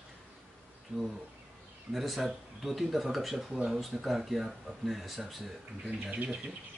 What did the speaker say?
तो मेरे साथ 2-3 दफ़ा गपशप हुआ है। उसने कहा कि आप अपने हिसाब से कैंपेन जारी रखें।